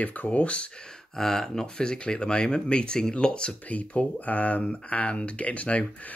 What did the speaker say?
Of course, not physically at the moment, meeting lots of people and getting to know